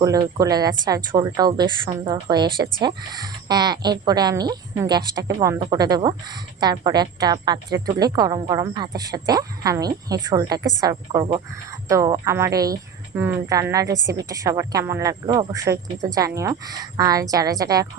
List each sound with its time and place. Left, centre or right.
0.0 s a woman's voice: centre